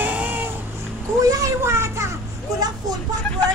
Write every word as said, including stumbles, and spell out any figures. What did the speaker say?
Kuya water. Could have full pot.